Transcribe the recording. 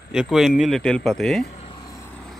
ఎక్కువైన నీళ్ళు ఇటు వెళ్ళిపోతాయి.